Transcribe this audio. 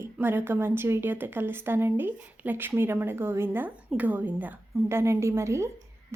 మరొక మంచి వీడియోతో కలుస్తానండి. లక్ష్మీ రమణ గోవింద గోవింద. ఉంటానండి మరి.